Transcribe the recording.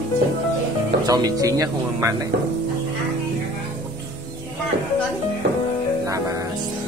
Cho mì chính nhá, không mặn đấy. Làm mà.